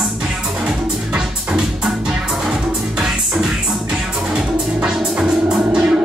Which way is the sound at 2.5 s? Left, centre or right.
Centre.